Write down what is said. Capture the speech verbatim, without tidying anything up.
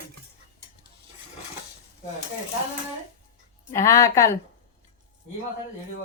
हा, काल. ही.